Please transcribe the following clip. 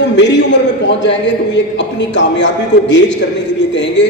मेरी उम्र में पहुंच जाएंगे तो ये अपनी कामयाबी को गेज करने के लिए कहेंगे।